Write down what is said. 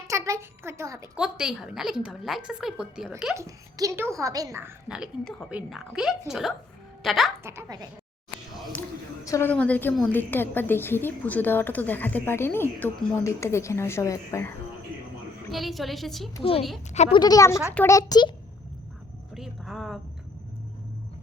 Subscribe করতে হবে। করতেই হবে, নাহলে কিন্তু হবে। লাইক সাবস্ক্রাইব করতেই হবে, ওকে? কিন্তু হবে না। নাহলে কিন্তু হবে না, ওকে? চলো, tata. Tata, bye bye. চলো তোমাদেরকে মন্দিরটা একবার দেখিয়ে দিই। পুজো দেওয়াটা তো দেখাতে পারিনি, তো মন্দিরটা দেখে নাও সবাই একবার। ফাইনালি চলে এসেছি পুজো দিয়ে। হ্যাঁ, পুজো দিয়ে আমরা চলে যাচ্ছি। বাপরে বাপ।